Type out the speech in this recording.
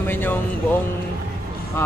Yung buong